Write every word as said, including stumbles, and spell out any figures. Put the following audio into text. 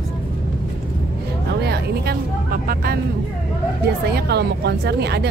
Lalu ya ini kan Papa kan biasanya kalau mau konser nih ada.